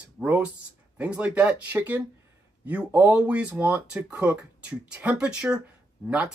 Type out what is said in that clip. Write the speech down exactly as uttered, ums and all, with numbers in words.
Roasts, things like that, chicken, you always want to cook to temperature, not